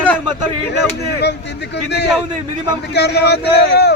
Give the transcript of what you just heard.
మొత్తం ఈడనే ఉంది, కిందికే ఉంది, మినిమం కిందికే ఉంది.